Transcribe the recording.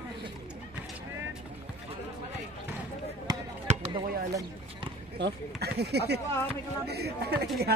Ano ko alam? Ha?